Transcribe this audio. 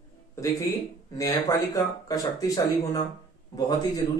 तो देखिए, न्यायपालिका का शक्तिशाली होना बहुत ही जरूरी।